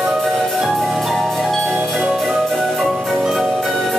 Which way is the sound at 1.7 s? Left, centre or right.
Right.